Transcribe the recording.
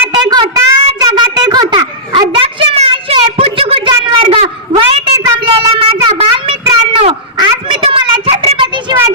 एक होता, जगात एक होता. अध्यक्ष महाशय, पूज्य गुरुजन वर्ग व येथे जमलेल्या माझ्या बालमित्रांनो, आज मी तुम्हाला छत्रपती शिवाजी.